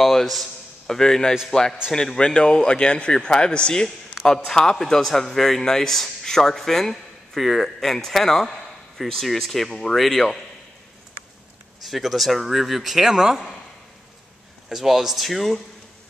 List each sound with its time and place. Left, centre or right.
0.0 s a man's voice: centre
2.1 s a man's voice: centre
11.8 s speech: centre
14.7 s speech: centre